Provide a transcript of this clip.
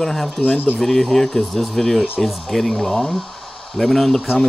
Gonna have to end the video here because this video is getting long. Let me know in the comments.